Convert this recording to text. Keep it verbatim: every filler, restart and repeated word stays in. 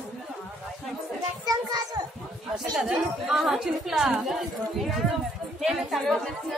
చినుకులా?